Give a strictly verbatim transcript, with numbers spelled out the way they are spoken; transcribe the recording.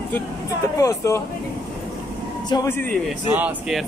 Tut- tutto a posto? Siamo positivi? Sì. No, scherzo.